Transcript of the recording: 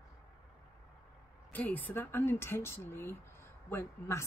Okay, so that unintentionally went massive.